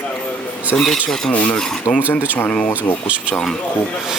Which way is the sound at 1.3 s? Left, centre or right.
Left.